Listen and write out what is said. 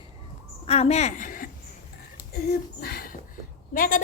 แม่ แม่ก็